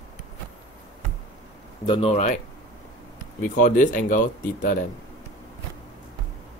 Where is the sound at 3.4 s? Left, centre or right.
Left.